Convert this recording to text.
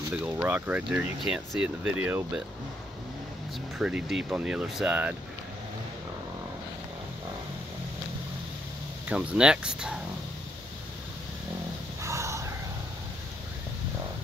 Big old rock right there. You can't see it in the video, but it's pretty deep on the other side. Comes next.